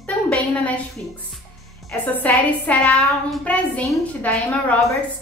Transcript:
também na Netflix. Essa série será um presente da Emma Roberts.